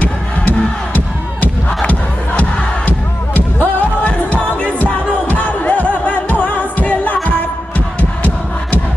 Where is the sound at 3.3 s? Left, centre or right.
Left.